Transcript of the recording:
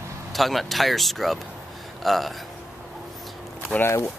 Talking about tire scrub. When I